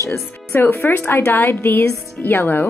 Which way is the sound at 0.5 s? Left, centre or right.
Left.